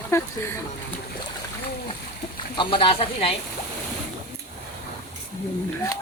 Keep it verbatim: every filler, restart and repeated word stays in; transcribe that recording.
ธรรมดาซะที่ไหน